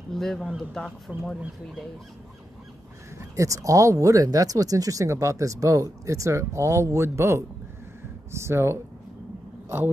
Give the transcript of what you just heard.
Live on the dock for more than 3 days. It's all wooden. That's what's interesting about this boat. It's an all wood boat. So I would